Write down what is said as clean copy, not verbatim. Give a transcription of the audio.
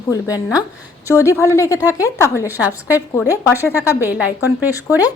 ভুলবেন না। যদি ভালো লেগে থাকে তাহলে সাবস্ক্রাইব করে পাশে থাকা bell icon press করে।